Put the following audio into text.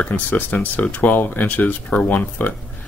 Consistent, so 12 inches per 1 foot.